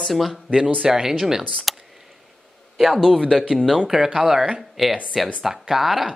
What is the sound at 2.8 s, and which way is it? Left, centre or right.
Speech, centre.